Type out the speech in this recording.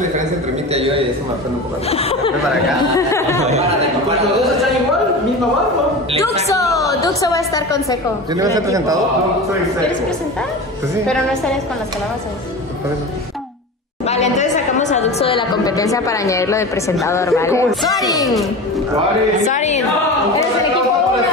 La diferencia entre mí y yo y eso me ofende un poco. Ven para acá. Los dos están igual, misma barba. Duxo va a estar consejo. ¿Yo no iba a ser presentado? ¿Quieres presentar? Pues sí. Pero no estarías con las calabazas. Por eso. Vale, entonces sacamos a Duxo de la competencia para añadirlo de presentador, ¿vale? ¡Sorin! ¡Sorin! Eres el equipo 1.